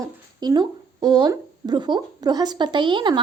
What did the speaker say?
ಇನ್ನು ಓಂ ಬೃಹಸ್ಪತಯೇ ನಮಃ.